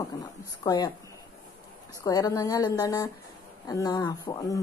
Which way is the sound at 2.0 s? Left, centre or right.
Centre.